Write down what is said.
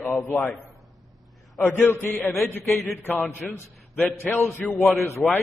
Of life. A guilty and educated conscience that tells you what is right.